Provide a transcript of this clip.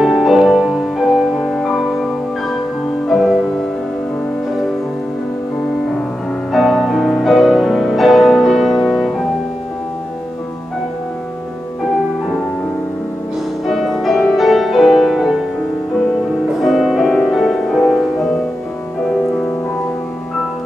(no speech)